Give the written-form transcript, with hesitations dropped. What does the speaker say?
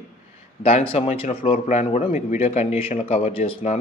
దానికి సంబంధించిన floor plan కూడా మీకు వీడియో కండిషన్లో కవర్ చేస్తున్నాను.